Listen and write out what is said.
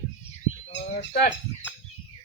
Start.